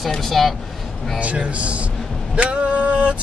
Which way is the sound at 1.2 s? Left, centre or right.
Right.